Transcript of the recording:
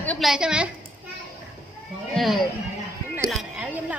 อึบเลยใช่ไหม เออ ยิ้มหน่อยๆยิ้ม